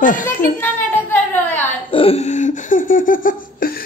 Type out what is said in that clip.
कितना नाटक कर रहे हो यार।